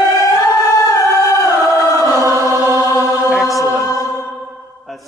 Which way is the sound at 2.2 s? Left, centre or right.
Right.